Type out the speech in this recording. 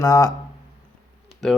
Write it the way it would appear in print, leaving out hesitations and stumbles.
Na.